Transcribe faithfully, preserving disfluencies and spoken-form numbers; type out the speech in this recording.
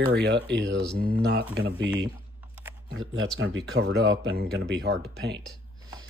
Area is not gonna be, that's gonna be covered up and gonna be hard to paint.